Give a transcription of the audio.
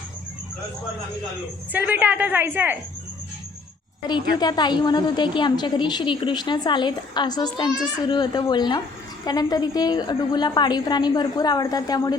चल बेटा, आता जायचं आहे. तर इथे त्या ताई म्हणत होत्या की आमच्या घरी श्रीकृष्ण चालेत, असंच त्यांचं सुरू होतं बोलणं. त्यानंतर इथे डुगूला पाळीव प्राणी भरपूर आवडतात, त्यामुळे.